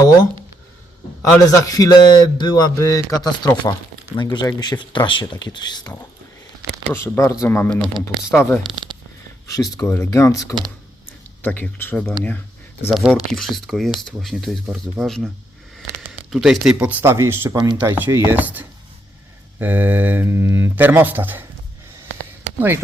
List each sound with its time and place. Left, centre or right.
1.2 s a man's voice: centre
6.9 s a man's voice: centre
8.6 s speech: centre
9.5 s a man's voice: centre